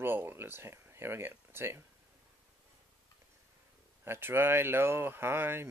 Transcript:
Roll. Let's see. Here again. See. I try low, high,